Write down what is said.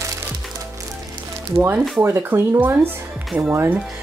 One for the clean ones and one